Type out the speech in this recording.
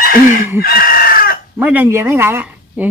Mới lên về mấy ngày á.